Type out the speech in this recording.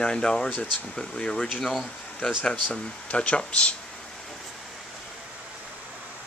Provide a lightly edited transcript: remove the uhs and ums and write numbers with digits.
It's completely original. It does have some touch-ups.